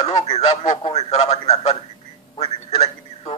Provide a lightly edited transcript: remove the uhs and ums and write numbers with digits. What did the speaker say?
Dialogue eza moko oyo esalamaki na Sun City, oyo ebimiselaki biso.